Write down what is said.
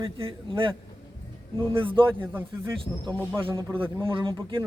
І не, ну, не здатні там фізично, там обмежено придатні. Ми можемо покинути.